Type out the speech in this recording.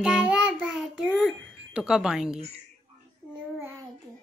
तो कब आएंगी?